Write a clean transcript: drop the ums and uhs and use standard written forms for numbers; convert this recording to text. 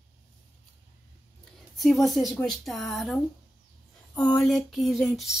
Se vocês gostaram, olha aqui, gente.